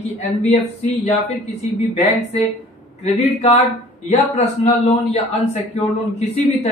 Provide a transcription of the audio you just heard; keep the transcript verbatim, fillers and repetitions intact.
कि N B F C या फिर किसी भी बैंक से क्रेडिट कार्ड या पर्सनल लोन या अनसिक्योर्ड लोन किसी भी तरह।